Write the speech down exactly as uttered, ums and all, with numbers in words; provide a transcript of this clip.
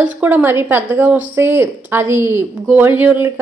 కూడా మరీ పెద్దగా వస్తే అది గోల్డ్ జ్యువెలరీ.